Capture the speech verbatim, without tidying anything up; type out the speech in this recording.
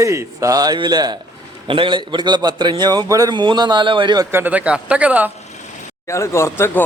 സാഹിബിലെ കണ്ടങ്ങള് ഇവിടേക്കുള്ള പത്രം ഇനി ഇവിടെ ഒരു മൂന്നോ നാലോ വരി വെക്കണ്ടത് കട്ടക്കതാ. ഇയാള് കുറച്ചൊക്കെ.